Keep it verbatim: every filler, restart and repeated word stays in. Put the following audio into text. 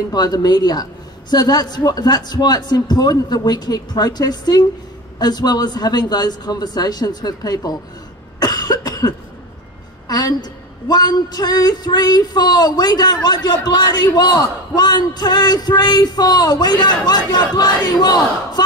By the media. So that's what, that's why it's important that we keep protesting as well as having those conversations with people. And one, two, three, four, we don't want your bloody war. One, two, three, four, we don't want your bloody war.